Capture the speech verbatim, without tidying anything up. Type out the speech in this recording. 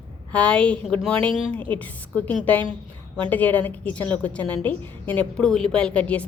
Hi, good morning, it's cooking time. వంట చేయడానికి కిచెన్లోకి వచ్చానండి. నేను ఎప్పుడు ఉల్లిపాయలు కట్ చేసి.